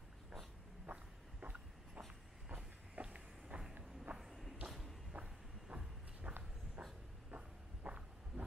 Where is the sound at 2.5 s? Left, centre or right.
Right.